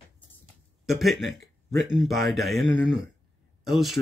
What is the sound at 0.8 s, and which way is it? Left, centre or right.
Speech, centre.